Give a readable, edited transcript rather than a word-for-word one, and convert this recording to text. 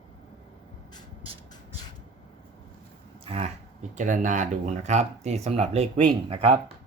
พิจารณาดูนะครับ นี่สำหรับเลขวิ่งนะครับ